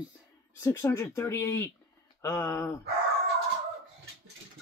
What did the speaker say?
638.